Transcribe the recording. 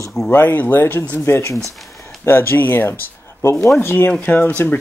Great legends and veterans GMs. But one GM comes in.